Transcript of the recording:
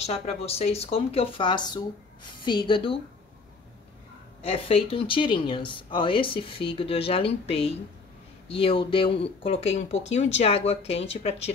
Mostrar para vocês como que eu faço fígado é feito em tirinhas. Ó, esse fígado eu já limpei e eu coloquei um pouquinho de água quente para tirar.